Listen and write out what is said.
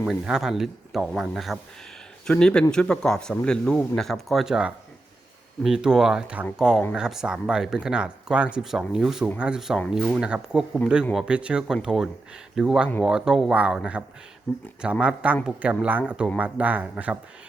15,000 ลิตรต่อวันนะครับ ชุดนี้เป็นชุดประกอบสำเร็จรูปนะครับ ก็จะ มีตัวถังกรองนะครับ3ใบเป็นขนาดกว้าง 12 นิ้วสูง 52 นิ้วนะครับ ควบคุมด้วยหัว Pressure Control หรือว่าหัว auto valve นะครับ สามารถตั้งโปรแกรมล้างอัตโนมัติได้นะครับ